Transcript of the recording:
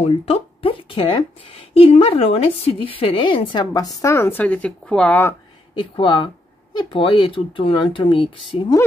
Molto, perché il marrone si differenzia abbastanza, vedete qua e qua, e poi è tutto un altro mix.